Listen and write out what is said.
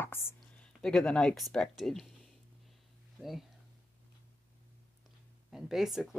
Bigger than I expected. See? And basically,